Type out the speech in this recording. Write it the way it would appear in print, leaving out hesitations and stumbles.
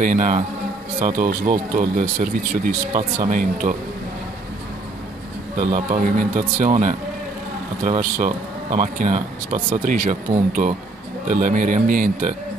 Appena stato svolto il servizio di spazzamento della pavimentazione attraverso la macchina spazzatrice appunto della Imeri Ambiente.